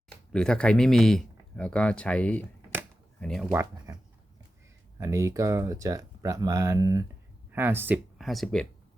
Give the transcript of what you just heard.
หรือถ้าใครไม่มีแล้วก็ใช้ อันนี้วัดนะครับ อันนี้ก็จะประมาณ 50 51